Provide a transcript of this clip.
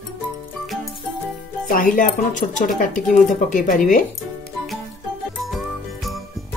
ଚାହିଁଲେ ଆପଣ ଛୋଟ ଛୋଟ କାଟିକି ମଧ୍ୟ ପକେଇ ପାରିବେ।